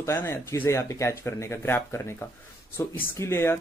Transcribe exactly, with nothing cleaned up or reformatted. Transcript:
होता है ना चीजें यहाँ पे कैच करने का, ग्रैब करने का। सो, इसके लिए यार।